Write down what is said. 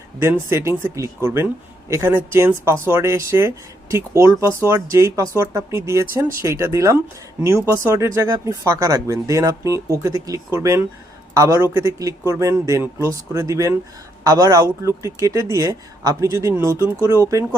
দেন সেটিংসে ক্লিক করবেন। এখানে চেঞ্জ পাসওয়ার্ডে এসে ঠিক ওল্ড পাসওয়ার্ড, যেই পাসওয়ার্ডটা আপনি দিয়েছেন সেইটা দিলাম। নিউ পাসওয়ার্ডের জায়গায় আপনি ফাঁকা রাখবেন। দেন আপনি ওকেতে ক্লিক করবেন, আবার ওকেতে ক্লিক করবেন, দেন ক্লোজ করে দিবেন। আবার আউটলুকটি কেটে দিয়ে আপনি যদি নতুন করে ওপেন